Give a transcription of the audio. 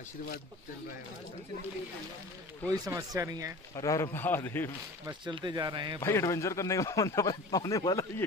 आशीर्वाद चल रहा है हमारे साथ, कोई समस्या नहीं है। हर हर महादेव। बस चलते जा रहे हैं भाई। एडवेंचर करने का बंदा इतना होने वाला ये।